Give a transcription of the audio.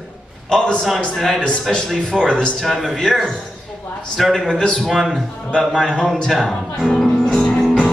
All the songs tonight, especially for this time of year, starting with this one about my hometown.